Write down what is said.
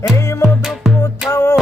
এই মধু কোথাও।